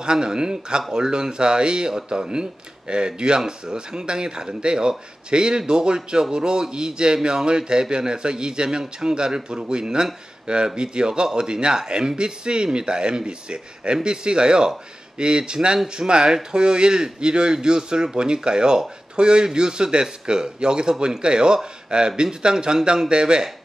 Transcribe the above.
하는 각 언론사의 어떤 뉘앙스 상당히 다른데요. 제일 노골적으로 이재명을 대변해서 이재명 창가를 부르고 있는 미디어가 어디냐? MBC입니다. MBC. MBC가요. 이 지난 주말 토요일, 일요일 뉴스를 보니까요. 토요일 뉴스데스크 여기서 보니까요. 민주당 전당대회.